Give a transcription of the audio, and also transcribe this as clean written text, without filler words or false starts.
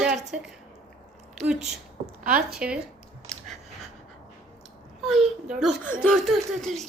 Artık. 3. Al çevir. Ay. 4. 4 4 4.